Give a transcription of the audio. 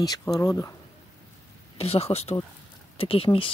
Роду для захисту таких місць.